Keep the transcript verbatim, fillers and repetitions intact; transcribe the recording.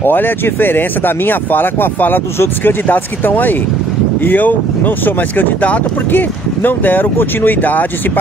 Olha a diferença da minha fala com a fala dos outros candidatos que estão aí. E eu não sou mais candidato porque não deram continuidade, se